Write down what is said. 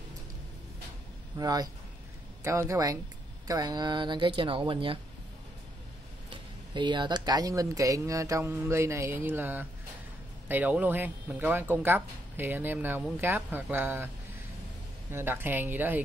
Rồi, cảm ơn các bạn đăng ký channel của mình nha. Thì tất cả những linh kiện trong ly này như là đầy đủ luôn ha, mình có bán cung cấp. Thì anh em nào muốn cáp hoặc là đặt hàng gì đó thì.